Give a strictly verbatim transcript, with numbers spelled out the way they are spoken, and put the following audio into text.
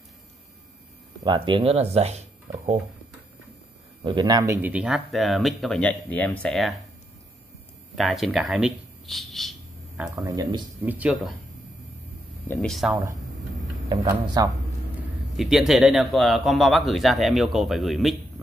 Và tiếng rất là dày và khô. Người Việt Nam mình thì tiếng hát uh, mic nó phải nhạy thì em sẽ cài trên cả hai mic. À, con này nhận mic, mic trước rồi, nhận mic sau rồi, em cắm sau. Thì tiện thể đây là combo bác gửi ra thì em yêu cầu phải gửi mic.